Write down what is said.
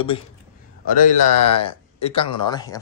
Ở đây là e căng của nó này, em.